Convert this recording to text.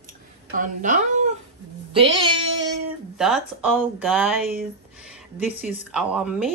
And now that's all, guys. This is our meal.